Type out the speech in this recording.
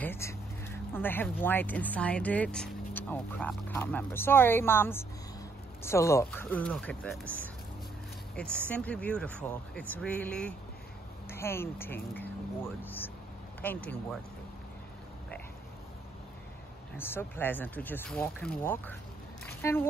It. When they have white inside it. Oh crap, I can't remember. Sorry, moms. So look at this. It's simply beautiful. It's really painting woods, painting worthy. There. And so pleasant to just walk and walk and walk.